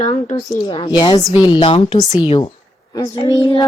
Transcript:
Long to see us. As we long to see you. As we